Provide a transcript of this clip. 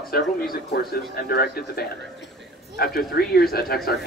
Several music courses and directed the band. After 3 years at Texarkana,